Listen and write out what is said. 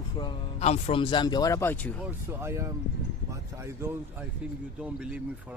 From? I'm from Zambia. What about you? Also, I am, but I think you don't believe me for.